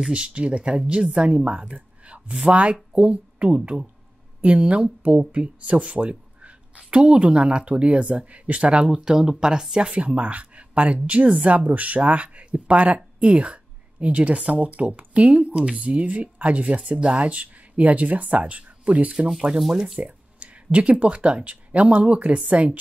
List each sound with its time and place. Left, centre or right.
0.1 s speech: right
19.7 s speech: centre
20.0 s speech: right